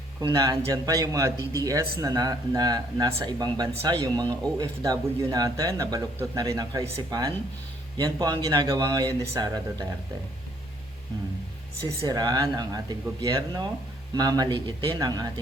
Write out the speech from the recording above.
Kung naandyan pa yung mga DDS na nasa ibang bansa, yung mga OFW natin na baluktot na rin ang kaisipan, yan po ang ginagawa ngayon ni Sara Duterte. Sisiraan ang ating gobyerno, mamaliitin ang ating